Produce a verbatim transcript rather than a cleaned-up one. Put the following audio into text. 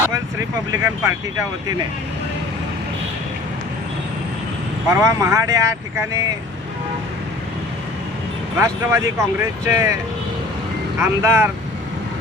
People's Republican पार्टीच्या वतीने परवा महाड या ठिकाणी राष्ट्रवादी काँग्रेसचे आमदार.